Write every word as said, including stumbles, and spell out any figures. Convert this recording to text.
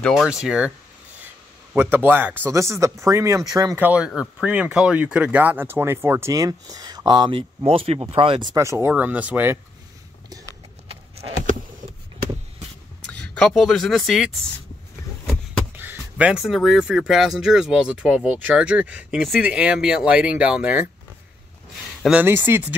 Doors here with the black. So this is the premium trim color, or premium color you could have gotten in twenty fourteen. Um, most people probably had to special order them this way. Cup holders in the seats. Vents in the rear for your passenger, as well as a twelve volt charger. You can see the ambient lighting down there. And then these seats do